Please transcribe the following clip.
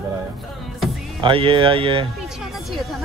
आइए आइए। पीछे आना चाहिए था ना।